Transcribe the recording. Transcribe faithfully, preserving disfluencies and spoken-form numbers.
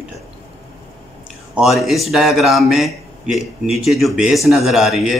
और इस डायग्राम में ये नीचे जो बेस नज़र आ रही है।